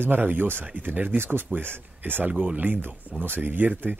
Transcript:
Es maravillosa y tener discos pues es algo lindo, uno se divierte.